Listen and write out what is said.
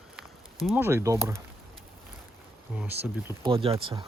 Ну, може, і добре. Ось собі тут плодяться.